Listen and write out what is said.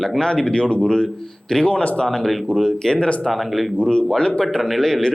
லக்னாதிபதியோடு குரு, திரிகோணஸ்தானங்களில் குரு, கேந்திரஸ்தானங்களில் குரு வலுப்பெற்ற நிலையில்.